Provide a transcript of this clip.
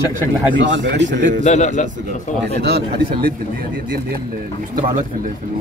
شكل حديث. الإضاءة الحديثة ال LED. لا لا لا. الإضاءة الحديثة ال LED اللي هي دي اللي هي المتبعة دلوقتي في.